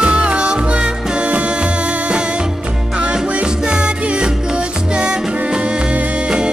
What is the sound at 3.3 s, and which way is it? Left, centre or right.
Music, right.